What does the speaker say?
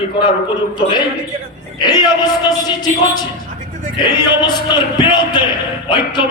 করার উপযুক্ত নেই, এই অবস্থা সৃষ্টি করছে। এই অবস্থার বিরুদ্ধে ঐক্য।